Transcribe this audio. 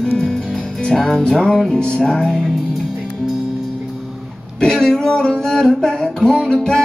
Time's on your side. Billy wrote a letter back home to